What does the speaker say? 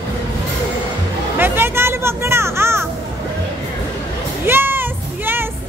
മറ്റേ കാല് പൊക്കടാ. ആ, യെസ്.